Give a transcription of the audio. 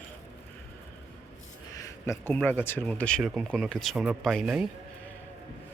না, কুমড়া গাছের মধ্যে সেরকম কোনো কিছু আমরা পাই নাই।